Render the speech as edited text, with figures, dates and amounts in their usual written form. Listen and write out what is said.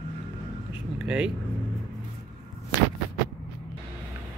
Ok.